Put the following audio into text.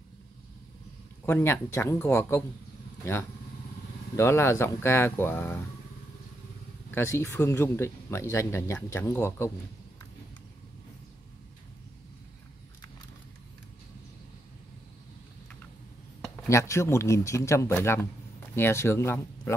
Con nhạn trắng Gò Công nhá. Đó là giọng ca của ca sĩ Phương Dung đấy, mệnh danh là nhạn trắng Gò Công. Nhạc trước 1975, nghe sướng lắm.